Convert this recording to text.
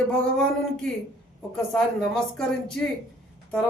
భగవానునికి ఒకసారి నమస్కరించి.